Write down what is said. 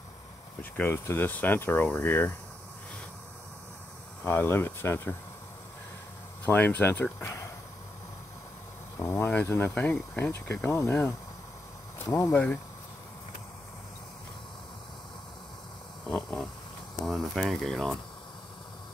Which goes to this sensor over here. High limit sensor. Flame sensor. So why isn't the fan should kick on now? Come on, baby. Uh-oh. Why isn't the fan kicking on?